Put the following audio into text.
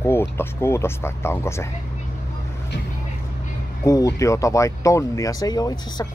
Kuutosta, että onko se kuutiota vai tonnia. Se ei ole itse asiassa.